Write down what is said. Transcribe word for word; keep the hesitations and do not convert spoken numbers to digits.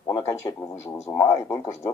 Он окончательно выжил из ума и только ждет.